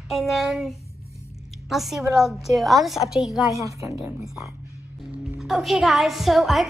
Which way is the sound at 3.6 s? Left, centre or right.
Centre.